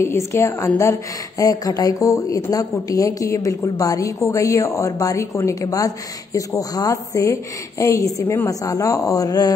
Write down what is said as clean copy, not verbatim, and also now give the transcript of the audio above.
इसके अंदर खटाई को इतना कूटी है कि ये बिल्कुल बारीक हो गई है। और बारीक होने के बाद इसको हाथ से इसी में मसाला और।